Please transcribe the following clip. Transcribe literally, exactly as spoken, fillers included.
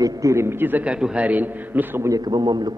Téeréem bi ci zakatu haareen, nusxa bu njëkk ba moom la.